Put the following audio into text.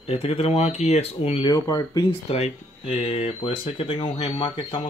Este que tenemos aquí es un Leopard Pinstripe. Puede ser que tenga un gen más que estamos